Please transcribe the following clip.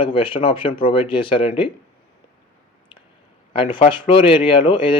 Western option provide చేశారండి. And first floor ఏరియాలో ఏదైతే